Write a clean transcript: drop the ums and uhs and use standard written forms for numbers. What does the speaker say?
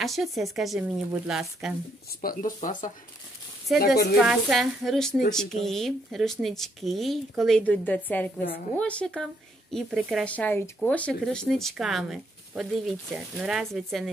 А що це, скажи мені, будь ласка? До Спаса. Це до Спаса рушнички, коли йдуть до церкви з кошиком і прикрашають кошик рушничками. Подивіться, ну разве це не